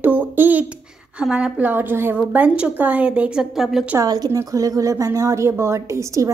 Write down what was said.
To eat. हमारा पुलाव जो है वो बन चुका है। देख सकते हो आप लोग चावल कितने खुले खुले बने और ये बहुत टेस्टी।